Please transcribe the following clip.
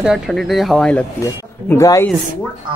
ठंडी ठंडी हवाएं लगती है। गाइस।